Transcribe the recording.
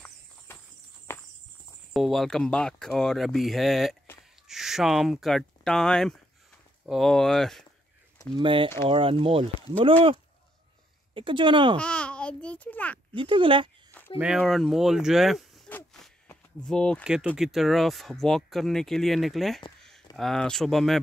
Welcome back. और अभी है शाम का टाइम और मैं और अनमोल, अनमोल एक जो ना जीते गला, मैं और अनमोल जो है वो खेतों की तरफ वॉक करने के लिए निकले। सुबह मैं।